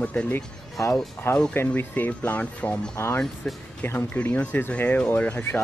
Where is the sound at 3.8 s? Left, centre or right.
Left.